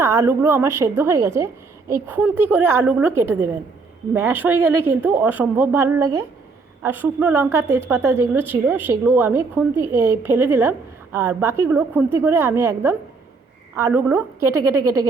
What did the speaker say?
আলুগুলো আমার সেদ্ধ হয়ে গেছে। এই খুন্তি করে আলুগুলো কেটে দেবেন, ম্যাশ হয়ে গেলে কিন্তু অসম্ভব ভালো লাগে। আর শুকনো লঙ্কা তেজপাতা যেগুলো ছিল সেগুলোও আমি খুন্তি ফেলে দিলাম, আর বাকিগুলো খুন্তি করে আমি একদম আলুগুলো কেটে কেটে কেটে।